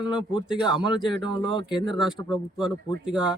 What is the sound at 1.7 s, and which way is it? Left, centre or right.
A man's voice, centre.